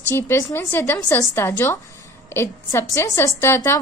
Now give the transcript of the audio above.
Cheapest means एकदम सस्ता, जो सबसे सस्ता था।